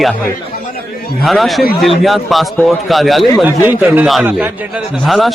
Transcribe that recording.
आहे. धाराशिव जिल्ह्यात पासपोर्ट कार्यालय मंजूर करून आणले.